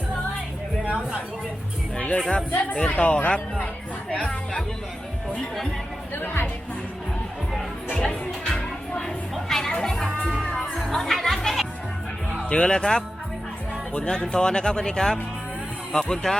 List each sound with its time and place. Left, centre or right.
2.0 s speech: left
6.1 s speech: left
8.0 s music: centre
9.3 s a sound: centre
9.8 s music: centre
12.5 s speech: centre